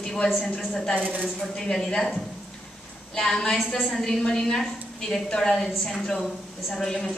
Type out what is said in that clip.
Del Centro Estatal de Transporte y Vialidad, la maestra Sandrine Molinar, directora del Centro Desarrollo.